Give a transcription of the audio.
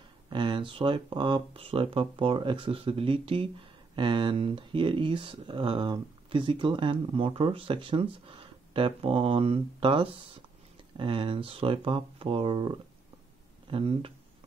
And swipe up, swipe up for accessibility. And here is physical and motor sections. Tap on touch and swipe up for and.